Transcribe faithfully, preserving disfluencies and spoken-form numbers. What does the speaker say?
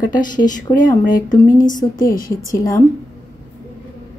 কেনাকাটা শেষ করে আমরা একটু মিনিসোতে এসেছিলাম।